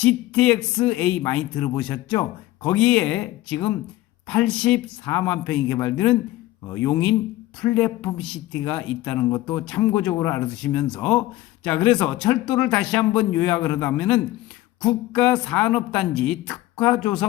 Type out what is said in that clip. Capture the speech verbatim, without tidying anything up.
지티엑스에이 많이 들어보셨죠? 거기에 지금 팔십사만 평이 개발되는 어, 용인 플랫폼 시티가 있다는 것도 참고적으로 알아두시면서, 자, 그래서 철도를 다시 한번 요약을 하자면은 국가산업단지 특화조성.